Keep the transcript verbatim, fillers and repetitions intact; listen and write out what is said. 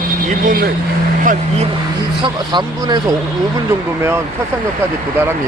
이 분, 한 이, 이, 삼, 삼 분에서 오 분 정도면 철산역까지 도달합니다.